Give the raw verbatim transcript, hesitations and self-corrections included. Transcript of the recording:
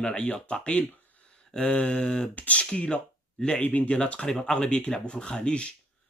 العيار الثقيل، آه، بالتشكيله اللاعبين ديالها تقريبا أغلبية كيلعبوا في الخليج.